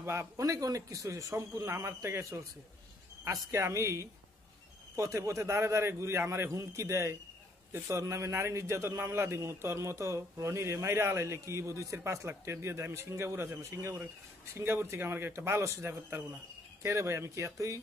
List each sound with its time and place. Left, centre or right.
0.0 s speech: right
0.4 s a man's voice: right